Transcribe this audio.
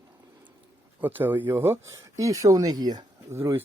Оце його. І що в них є з другої.